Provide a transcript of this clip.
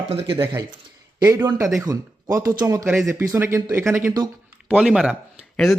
আপনাদেরকে দেখাই। এই ড্রোনটা দেখুন কত চমৎকার। এই যে পিছনে কিন্তু এখানে কিন্তু পলিমারা, এই যে।